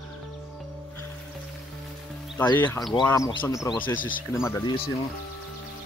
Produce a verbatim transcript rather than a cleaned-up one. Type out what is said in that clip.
Tá aí agora mostrando para vocês esse clima belíssimo.